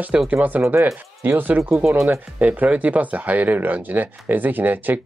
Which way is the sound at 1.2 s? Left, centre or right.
Right.